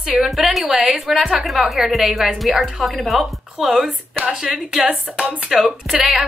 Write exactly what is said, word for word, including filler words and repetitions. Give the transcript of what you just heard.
Soon. But anyways, we're not talking about hair today, you guys. We are talking about clothes, fashion. Yes, I'm stoked. Today I'm